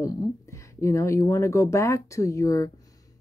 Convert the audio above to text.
You want to go back to your